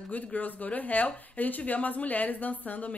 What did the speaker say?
Good Girls Go to Hell, a gente vê umas mulheres dançando.